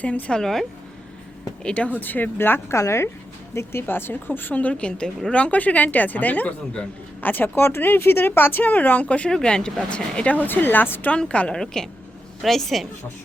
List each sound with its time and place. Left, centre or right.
0.0 s speech: left
0.3 s speech: centre
1.6 s speech: left
2.0 s speech: left
2.7 s speech: left
4.5 s speech: left
9.3 s speech: centre
10.3 s speech: left
11.1 s speech: left
11.5 s a woman's voice: centre